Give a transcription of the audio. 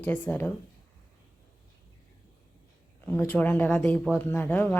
చేశారు. ఇంకా చూడండి ఎలా దిగిపోతున్నాడు.